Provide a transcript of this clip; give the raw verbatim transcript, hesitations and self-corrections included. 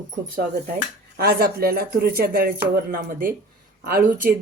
खूप स्वागत आहे. आज आपल्याला तुरीच्या डाळीच्या वरणामध्ये आळूचे.